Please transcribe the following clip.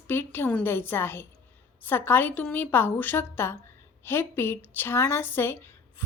पीठ ठेवून द्यायचं आहे. सकाळी तुम्ही पाहू शकता हे पीठ छान असे.